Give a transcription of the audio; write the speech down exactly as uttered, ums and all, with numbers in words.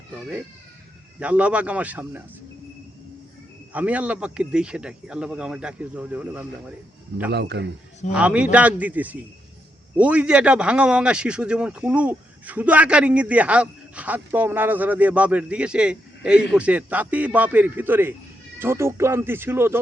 হবে যে আল্লাহ পাক আমার সামনে আছে, আমি আল্লাহ পাককে দেখে ডাকি, আল্লাহ পাক আমার ডাকে জবাব দেবে বলে বান্দা আমারে বলাও কেন? আমি ডাক দিতেছি। ওই যে একটা ভাঙা ভাঙা শিশু যেমন খুলু শুধু আকার ইঙ্গিত দিয়ে হাত হাত পা নাড়াচাড়া দিয়ে বাপের দিকে সে এই করছে, তাতে বাপের ভিতরে যত ক্লান্তি ছিল।